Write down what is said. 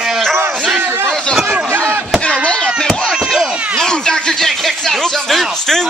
A nice reversal and a roll up and 1, 2. Oh, Dr. J kicks out somehow. Stay.